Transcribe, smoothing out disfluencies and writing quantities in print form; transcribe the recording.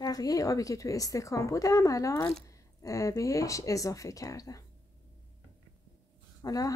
بقیه آبی که توی استکان بودم الان بهش اضافه کردم. حالا.